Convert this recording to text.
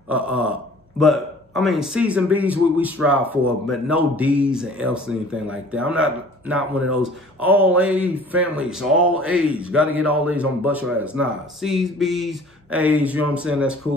But I mean, C's and B's we strive for, but no D's and F's or anything like that. I'm not one of those all A families, all A's, got to get all A's on bust your ass. Nah, C's, B's, A's, you know what I'm saying? That's cool.